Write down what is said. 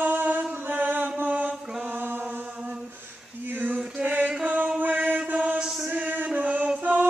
Lamb of God, you take away the sin of the